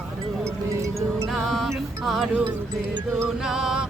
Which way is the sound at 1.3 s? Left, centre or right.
Centre.